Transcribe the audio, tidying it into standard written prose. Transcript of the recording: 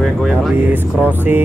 Habis crossing.